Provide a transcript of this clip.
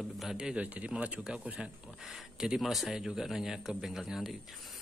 Lebih berhadiah itu. Jadi malah saya juga nanya ke bengkelnya nanti.